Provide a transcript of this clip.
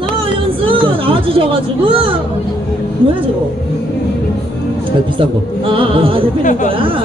현수 나와주셔가지고. 뭐야 저거? 아, 비싼 거. 아, 대표님 거야?